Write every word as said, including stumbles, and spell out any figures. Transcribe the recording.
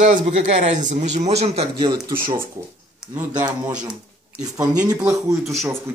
Казалось бы, какая разница, мы же можем так делать тушевку? Ну да, можем. И вполне неплохую тушевку.